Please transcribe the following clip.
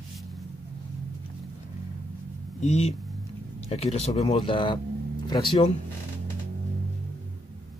Y aquí resolvemos la fracción.